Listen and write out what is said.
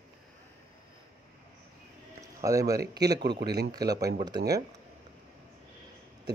அதே மாதிரி கீழே கொடுக்கக்கூடிய லிங்க்கில் பயன்படுத்துங்க. இந்த